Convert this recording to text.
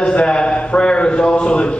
That prayer is also the